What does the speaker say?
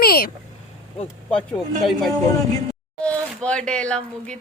ಪಾಚು, time ಆಯ್ತು. Birthday ಎಲ್ಲ ಮುಗೀತು.